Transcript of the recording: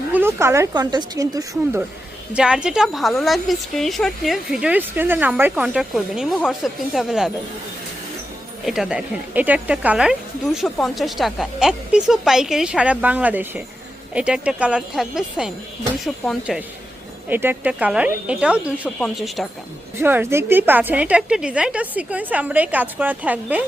সবগুলো colour contrast কিন্তু সুন্দর। যার যেটা ভালো লাগবে স্ক্রিনশট নিয়ে ভিডিওর স্ক্রিনের নাম্বার কন্ট্যাক্ট করবেন। ইমো হোয়াটসঅ্যাপ কিন্তু অ্যাভেলেবেল। এটা দেখেন, এটা একটা কালার, 250 টাকা, এক পিসও পাইকারি সারা বাংলাদেশে। এটা একটা কালার থাকবে সেম 250। এটা একটা কালার, এটাও 250 টাকা। ভিউয়ার্স দেখতেই পাচ্ছেন, এটা একটা ডিজাইন, এটা সিকোয়েন্স আমরা এই কাজ করা থাকবে।